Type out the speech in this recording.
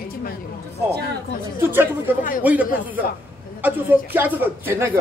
哦，就加这么一个东西，唯一的变数是啊，就说加这个减那个。